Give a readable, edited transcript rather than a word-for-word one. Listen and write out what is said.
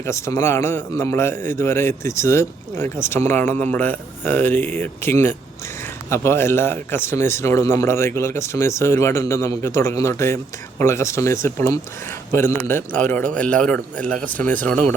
കസ്റ്റമറാണ് നമ്മളെ ഇതുവരെ എത്തിച്ചത്. കസ്റ്റമറാണ് നമ്മുടെ ഒരു കിങ്. അപ്പോൾ എല്ലാ കസ്റ്റമേഴ്സിനോടും, നമ്മുടെ റെഗുലർ കസ്റ്റമേഴ്സ് ഒരുപാടുണ്ട്, നമുക്ക് തുടക്കം തൊട്ടേ ഉള്ള കസ്റ്റമേഴ്സ് ഇപ്പോഴും വരുന്നുണ്ട്. അവരോടും എല്ലാവരോടും എല്ലാ കസ്റ്റമേഴ്സിനോടും.